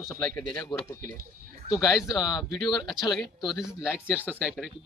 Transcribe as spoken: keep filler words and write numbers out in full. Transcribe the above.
Supply कर दिया जाएगा गोरखपुर के लिए। तो गाइज वीडियो अगर अच्छा लगे तो this is like share subscribe करें।